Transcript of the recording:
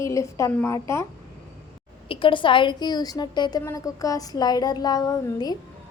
Lift అన్నమాట. ఇక్కడ సైడ్కి చూసినట్టయితే మనకు ఒక స్లైడర్ లాగా ఉంది.